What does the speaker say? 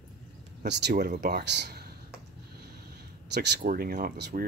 That's too wet of a box. It's like squirting out this weird.